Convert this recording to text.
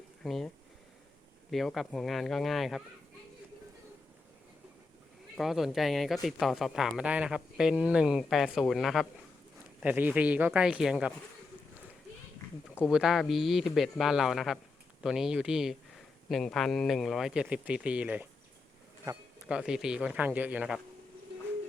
อันนี้ เลี้ยวกลับหัวงานก็ง่ายครับ ก็สนใจไงก็ติดต่อสอบถามมาได้นะครับ เป็น 180 นะครับ แต่ CC ก็ใกล้เคียงกับ คูบูต้า B21 บ้านเรานะครับ ตัวนี้อยู่ที่ 1,170 cc เลย ครับ ก็ cc ค่อนข้างเยอะอยู่นะครับ